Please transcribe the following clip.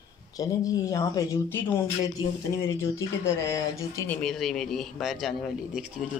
चलें जी, यहाँ पे जूती ढूंढ लेती हूँ, पता नहीं मेरी जूती किधर है, जूती नहीं मिल रही मेरी बाहर जाने वाली। देखती हूँ।